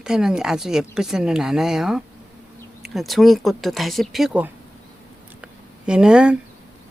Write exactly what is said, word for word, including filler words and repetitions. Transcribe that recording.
상태는 아주 예쁘지는 않아요. 종이꽃도 다시 피고, 얘는.